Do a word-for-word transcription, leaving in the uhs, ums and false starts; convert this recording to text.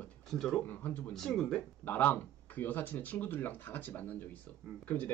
진짜로? 응, 한두 번. 친구인데? 나랑 그 여사친의 친구들이랑 다 같이 만난 적이 있어. 음. 그럼 이제.